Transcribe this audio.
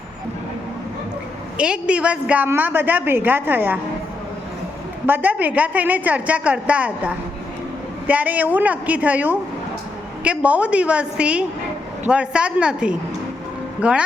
એક દિવસ ગામમાં બધા ભેગા થયા. બધા ભેગા થઈને ચર્ચા કરતા હતા, ત્યારે એવું નક્કી થયું કે બહુ દિવસથી વરસાદ નથી, ઘણા.